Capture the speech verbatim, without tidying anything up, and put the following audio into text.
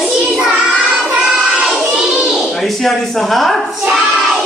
ऐंशी आणि सहा.